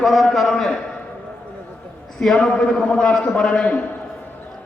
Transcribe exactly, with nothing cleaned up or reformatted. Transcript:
করার কারণে ছিয়ানব্বই ক্ষমতা আসতে পারে নাই।